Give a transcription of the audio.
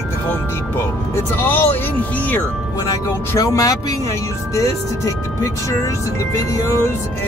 The Home Depot. It's all in here. When I go trail mapping, I use this to take the pictures and the videos.